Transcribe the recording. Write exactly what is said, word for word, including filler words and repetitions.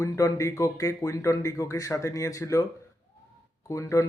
Quinton ডিকককে। Quinton ডিককের সাথে নিয়েছিল Quinton.